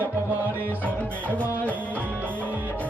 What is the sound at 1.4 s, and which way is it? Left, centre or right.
Music, right.